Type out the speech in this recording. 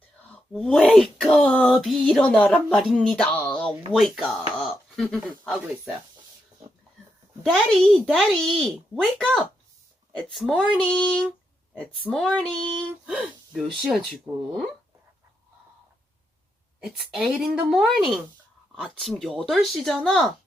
Wake up! 일어나란 말입니다. Wake up! 하고 있어요. Daddy, Daddy, wake up! It's morning. It's morning. 몇 시야 지금? It's 8 in the morning. 아침 8시잖아.